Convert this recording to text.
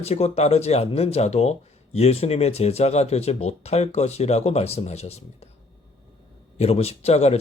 지고 따르지 않는 자도 예수님의 제자가 되지 못할 것이라고 말씀하셨습니다. 여러분, 십자가를